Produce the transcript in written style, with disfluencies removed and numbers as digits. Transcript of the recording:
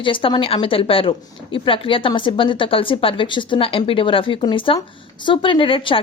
చేస్తామని ఆమె తెలిపారు. ఈ ప్రక్రియ తమ సిబ్బందితో కలిసి పర్యవేక్షిస్తున్న ఎంపీడీఓ రఫీకునిసా, సూపరింటెండెంట్.